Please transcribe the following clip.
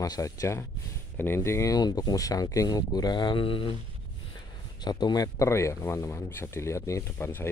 Saja. Dan ini untuk musangking ukuran 1 meter ya teman-teman, bisa dilihat nih depan saya.